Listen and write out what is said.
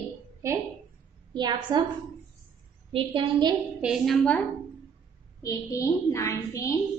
है। ये आप सब रीड करेंगे, पेज नंबर 18, 19।